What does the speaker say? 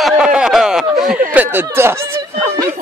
Bit the dust.